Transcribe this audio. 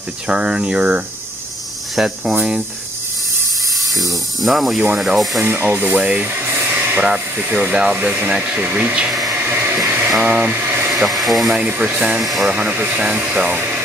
To turn your set point to, normally you want it open all the way, but our particular valve doesn't actually reach the full 90% or 100%, so.